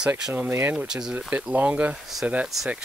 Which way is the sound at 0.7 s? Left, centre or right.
Centre.